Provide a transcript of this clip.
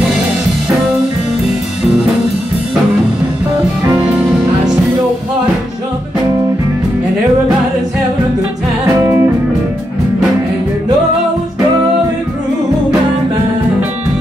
I see your party jumping and everybody's having a good time. And you know what's going through my mind.